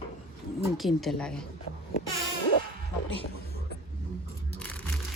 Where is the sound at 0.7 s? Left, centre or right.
Centre.